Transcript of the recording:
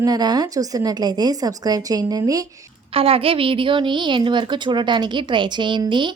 చూస్తున్నట్లయితే సబ్స్క్రైబ్ చేయండి. అలాగే వీడియోని ఎండ్ వరకు చూడటానికి ట్రై చేయండి.